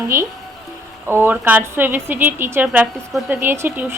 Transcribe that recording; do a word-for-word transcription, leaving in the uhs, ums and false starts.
ওর কাটসু ABCD teacher practice করতে দিয়েছে tuition.